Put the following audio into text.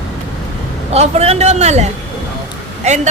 Offer കണ്ടു വന്നല്ലേ? എന്താ?